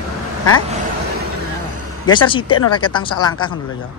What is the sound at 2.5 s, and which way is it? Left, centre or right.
Speech, left.